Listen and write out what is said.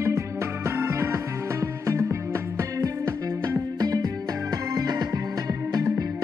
(no speech)